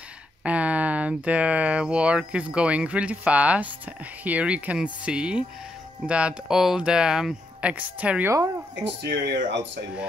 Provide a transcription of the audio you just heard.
And the work is going really fast. Here you can see that all the exterior outside wall.